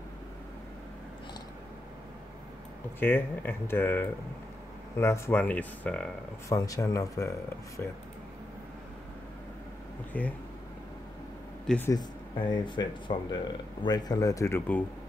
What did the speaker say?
Okay, and the last one is function of the fade. Okay, this is I fade from the red color to the blue.